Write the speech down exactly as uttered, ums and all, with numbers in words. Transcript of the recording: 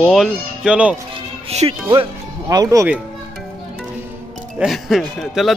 Ball चलो, shit, ओए out हो गए। चलो।